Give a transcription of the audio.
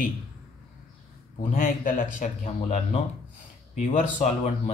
पुन्हा एकदा लक्षात घ्या मुलांनो, प्युअर सॉल्वंट.